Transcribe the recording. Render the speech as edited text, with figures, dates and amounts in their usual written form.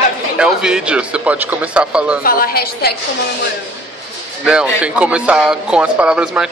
É o vídeo, você pode começar falando. Fala hashtag como morango. Não, tem que começar com as palavras marcadas.